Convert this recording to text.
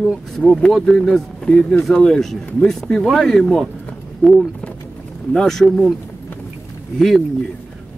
Свободу і незалежність. Ми співаємо у нашому гімні.